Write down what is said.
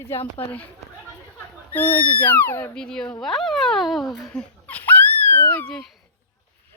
জাম্পারে, ওই যে জাম্পারের video, wow, ওই যে।